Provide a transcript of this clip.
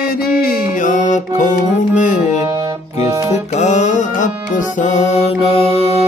तेरी आँखों में किसका अफसाना।